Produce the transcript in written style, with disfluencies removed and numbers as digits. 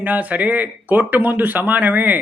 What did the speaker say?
సరే కోర్టు ముందు సమానమే.